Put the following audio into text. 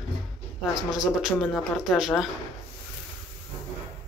Zaraz może zobaczymy na parterze.